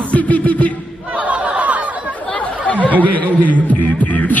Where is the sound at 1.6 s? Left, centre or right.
Right.